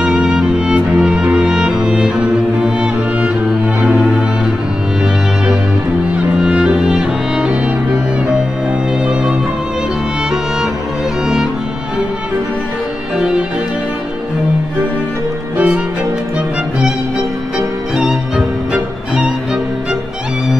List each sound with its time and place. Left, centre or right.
0.0 s music: centre
6.3 s music: centre
15.5 s music: centre
18.7 s music: centre